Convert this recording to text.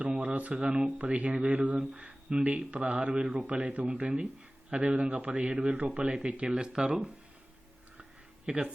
వరుసగాను 15,000 నుండి 16,000 రూపాయలు అయితే ఉంటుంది. అదేవిధంగా 17,000 రూపాయలు అయితే చెల్లిస్తారు. ఇక.